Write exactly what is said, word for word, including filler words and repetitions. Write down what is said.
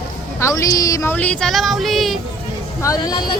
माऊली, माऊली, चला माऊली. माऊली.